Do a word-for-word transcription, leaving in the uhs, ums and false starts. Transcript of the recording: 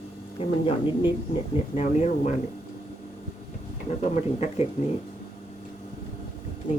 ให้มันหย่อนนิดๆเนี่ยเนี่ยแนวนี้ลงมาเนี่ย แล้วก็มาถึงตะเข็บนี้